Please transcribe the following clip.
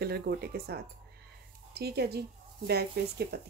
Colour गोटे के साथ, ठीक है जी। बैक पे इसके पत्ती।